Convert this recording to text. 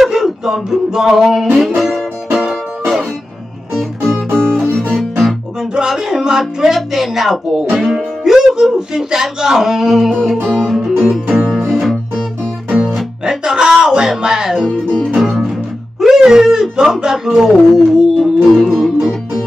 Don't been gone. I've been driving my trip in now for you since I've gone. And the highway man, please don't that road.